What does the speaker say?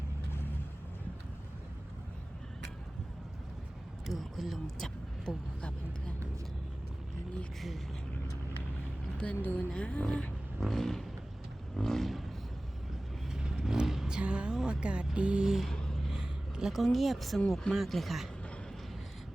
ดูคุณลุงจับปูค่ะเพื่อนๆและนี่คือ เพื่อนๆดูนะ เช้าอากาศดี แล้วก็เงียบสงบมากเลยค่ะ